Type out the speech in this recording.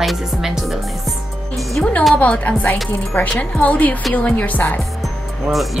Is mental illness. You know about anxiety and depression. How do you feel when you're sad? Well,